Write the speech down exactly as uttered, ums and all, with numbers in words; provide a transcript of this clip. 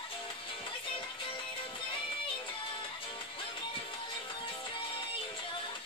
Boys, they like a little danger. We'll get 'em falling for a stranger.